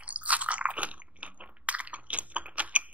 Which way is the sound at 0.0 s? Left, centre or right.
Right.